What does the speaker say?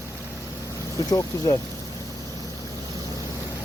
Su çok güzel.